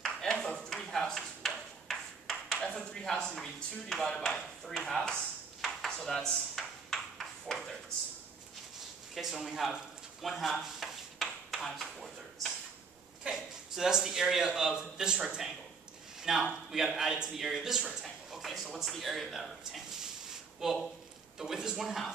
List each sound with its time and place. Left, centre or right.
0.0 s ping: centre
2.7 s a sound: left
3.0 s speech: centre
5.9 s ping: centre
9.1 s a man's voice: centre
10.2 s a sound: centre
13.2 s a man's voice: centre
20.6 s speech: centre